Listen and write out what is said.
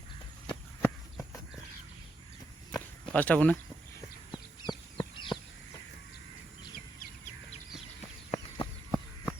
ஃபாஸ்ட்டாக பொண்ணு.